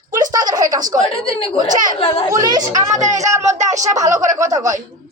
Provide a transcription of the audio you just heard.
Police তাদের হয়ে কাজ করে, বুঝছেন? পুলিশ আমাদের এই জায়গার মধ্যে আসে ভালো করে কথা কয়।